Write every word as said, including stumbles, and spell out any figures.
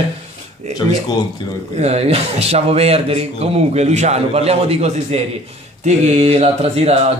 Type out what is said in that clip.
C'ho gli sconti noi qui. Eh, lasciamo perdere. Comunque, Luciano, parliamo di cose serie. Te che l'altra sera